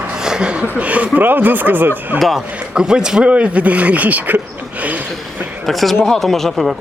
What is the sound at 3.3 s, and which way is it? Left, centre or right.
Speech, right.